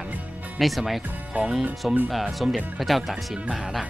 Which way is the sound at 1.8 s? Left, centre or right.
Centre.